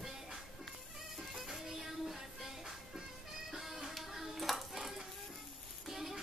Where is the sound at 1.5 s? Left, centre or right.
Centre.